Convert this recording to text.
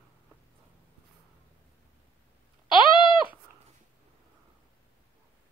Ah!